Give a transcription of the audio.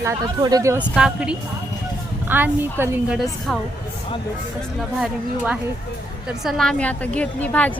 आता थोडे दिवस काकडी आणि कलिंगडच खाऊ. कसला भारी व्ह्यू आहे. तर चला, आम्ही आता घेतली भाजी.